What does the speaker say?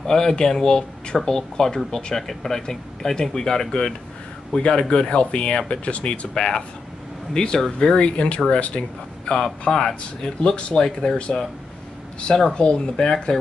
Again, we'll triple, quadruple check it, but I think we got a good healthy amp. It just needs a bath. These are very interesting pots. It looks like there's a center hole in the back there.